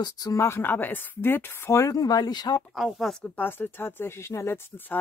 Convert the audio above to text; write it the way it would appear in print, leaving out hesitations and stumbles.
Zu machen, aber es wird folgen, weil ich habe auch was gebastelt tatsächlich in der letzten Zeit.